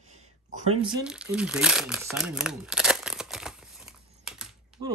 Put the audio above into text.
Crimson Invasion, Sun and Moon. Little